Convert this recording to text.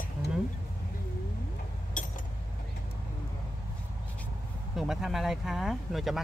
หนูมาทำอะไรคะ หนูจะมา